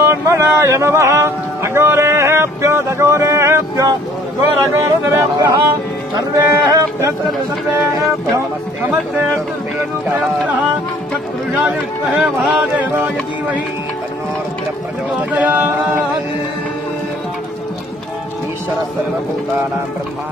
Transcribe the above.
మణాయ నమః. అఘోరేభ్యో దఘోరేభ్యో ఘోరఘోరధరేభ్యః సర్వేభ్యః సర్వేభ్యో నమస్తే రుద్రరూపేభ్యః. తత్పురుషాయ విద్మహే మహాదేవాయ ధీమహి తన్నో రుద్ర ప్రచోదయాత్. ఈశ్వర సర్వభూతానాం బ్రహ్మ.